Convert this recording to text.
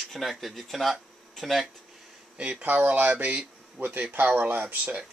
Connected. You cannot connect a PowerLab 8 with a PowerLab 6.